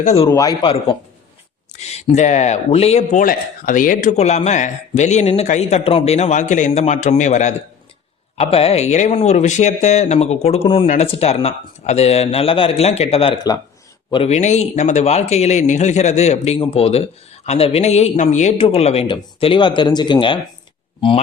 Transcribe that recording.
அது ஒரு வாய்ப்பாக இருக்கும். இந்த உள்ளேயே போல அதை ஏற்றுக்கொள்ளாம வெளியே நின்று கை தட்டுறோம் அப்படின்னா வாழ்க்கையில எந்த மாற்றமுமே வராது. அப்ப இறைவன் ஒரு விஷயத்தை நமக்கு கொடுக்கணும்னு நினைச்சிட்டாருன்னா அது நல்லதா இருக்கலாம், கெட்டதா இருக்கலாம். ஒரு வினை நமது வாழ்க்கையிலே நிகழ்கிறது அப்படிங்கும் போது அந்த வினையை நாம் ஏற்றுக்கொள்ள வேண்டும். தெளிவா தெரிஞ்சுக்குங்க.